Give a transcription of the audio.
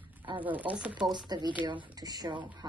I will also post the video to show how.